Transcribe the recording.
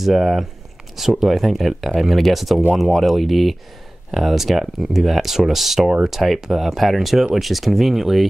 I think I'm going to guess it's a 1 watt LED that's got that sort of star type pattern to it, which is conveniently